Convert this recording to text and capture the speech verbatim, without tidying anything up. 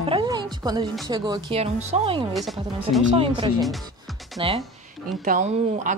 Pra gente, quando a gente chegou aqui era um sonho, esse apartamento era um sonho pra Sim, sim. gente, né? Então,